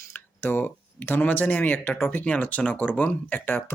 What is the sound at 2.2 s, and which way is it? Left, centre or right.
Speech, left.